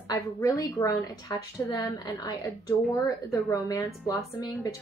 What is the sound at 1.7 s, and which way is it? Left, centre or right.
Speech, left.